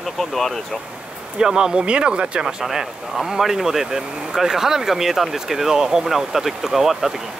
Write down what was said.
の今度はあるでしょ。いや、まあもう見えなくなっちゃいましたね。あんまりにもで、昔から花火が見えたんですけれど、ホームラン打った時とか終わった時に。